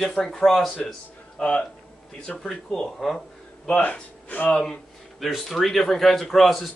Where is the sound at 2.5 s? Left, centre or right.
Centre.